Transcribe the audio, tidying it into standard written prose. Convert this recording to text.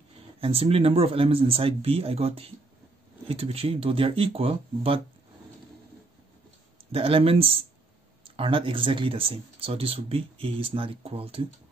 And similarly, number of elements inside B, I got it to be 3, though they are equal, but the elements are not exactly the same. So this would be A is not equal to